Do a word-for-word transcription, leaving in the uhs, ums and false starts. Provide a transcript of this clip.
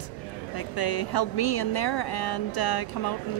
Like they held me in there and uh, come out and